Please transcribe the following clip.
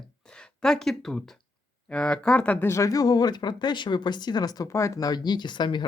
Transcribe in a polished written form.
Так і тут. Карта дежавю говорить про те, що ви постійно наступаєте на одні й ті самі.